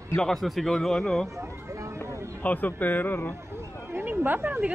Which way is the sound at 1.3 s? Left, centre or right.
Right.